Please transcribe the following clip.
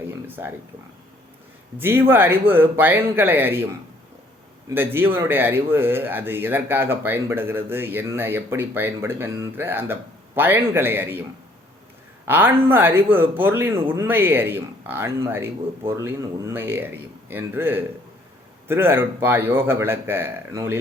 விசாரிக்கும். ஜீவ அறிவு பயன்களை அறியும். இந்த ஜீவனுடைய அறிவு அது எதற்காக பயன்படுகிறது, என்ன எப்படி பயன்படும் என்ற அந்த பயன்களை அறியும். ஆன்ம அறிவு பொருளின் உண்மையை அறியும். ஆன்ம அறிவு பொருளின் உண்மையை அறியும் என்று திரு அருட்பா யோக விளக்க நூலில்.